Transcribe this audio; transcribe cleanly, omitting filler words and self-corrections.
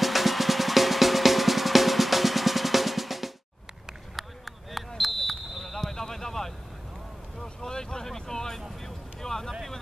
Dobra, dawaj, dawaj, dawaj. Już, podejdź trochę, Mikołaj. Piła, na piłę.